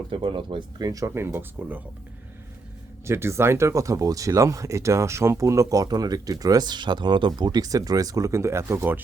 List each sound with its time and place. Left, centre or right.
0.1 s speech: right
0.8 s speech: right
1.1 s speech: right
3.1 s speech: right